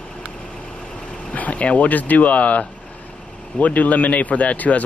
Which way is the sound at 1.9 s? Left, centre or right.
Left.